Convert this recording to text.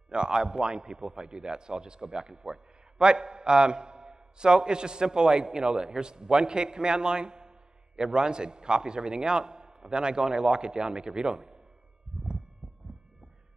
No, I blind people if I do that, so I'll just go back and forth. But so it's just simple. Here's one CAPE command line. It runs, it copies everything out. Then I go and I lock it down, make it read-only.